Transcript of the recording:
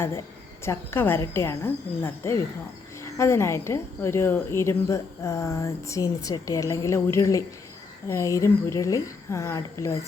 അതെ, ചക്ക വരട്ടിയാണ് ഇന്നത്തെ വിഭവം. അതിനായിട്ട് ഒരു ഇരുമ്പ് ചീനിച്ചട്ടി അല്ലെങ്കിൽ ഉരുളി, ഇരുമ്പുരുളി അടുപ്പിൽ വെച്ച്.